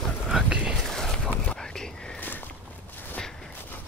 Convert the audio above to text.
Aquí, al fondo, aquí.